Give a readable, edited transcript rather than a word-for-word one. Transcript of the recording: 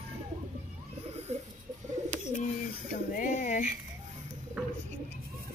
ତମେ।